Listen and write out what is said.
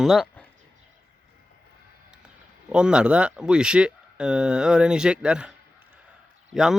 Onlar da bu işi öğrenecekler. Yalnız.